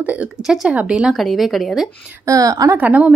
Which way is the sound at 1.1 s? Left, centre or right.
Centre.